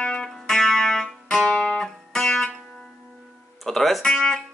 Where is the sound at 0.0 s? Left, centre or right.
Left.